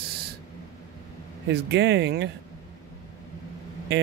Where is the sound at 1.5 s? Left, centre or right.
Right.